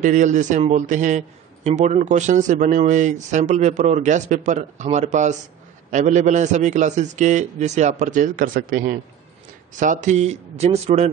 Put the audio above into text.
Material जिसे हम बोलते हैं, इंपॉर्टेंट क्वेश्चन से बने हुए सैम्पल पेपर और गैस पेपर हमारे पास अवेलेबल हैं सभी क्लासेस के, जिसे आप परचेज कर सकते हैं। साथ ही जिन स्टूडेंट।